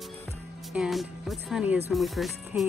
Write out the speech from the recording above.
And what's funny is when we first came